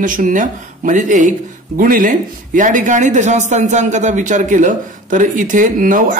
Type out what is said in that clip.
0 म्हणजे 1 गुणिले या ठिकाणी दशांशस्थानचा अंकाचा विचार केलं तर इथे 9.